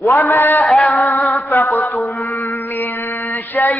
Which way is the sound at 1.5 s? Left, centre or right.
Left.